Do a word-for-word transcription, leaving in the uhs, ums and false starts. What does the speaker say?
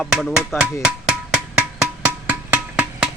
बनवत आहेत.